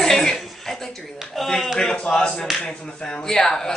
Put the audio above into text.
I'd like to relive that. Big, big applause and everything from the family. Yeah, it